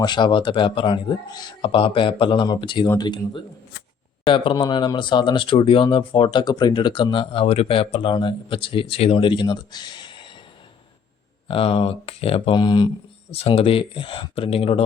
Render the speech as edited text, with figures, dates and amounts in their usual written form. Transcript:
മോശമാവാത്ത പേപ്പറാണിത്. അപ്പോൾ ആ പേപ്പറിലാണ് നമ്മളിപ്പോൾ ചെയ്തുകൊണ്ടിരിക്കുന്നത്. പേപ്പർ എന്ന് പറഞ്ഞാൽ നമ്മൾ സാധാരണ സ്റ്റുഡിയോന്ന് ഫോട്ടോ ഒക്കെ പ്രിന്റ് എടുക്കുന്ന ആ ഒരു പേപ്പറിലാണ് ഇപ്പോൾ ചെയ്തുകൊണ്ടിരിക്കുന്നത്. ഓക്കെ, അപ്പം സംഗതി പ്രിൻറ്റിങ്ങിലൂടെ.